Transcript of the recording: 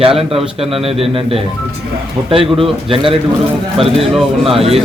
calendar ఆవిష్కరణ అనేది ఏంటంటే బుట్టాయిగూడెం జంగారెడ్డిగూడెం పరిధిలో ఉన్న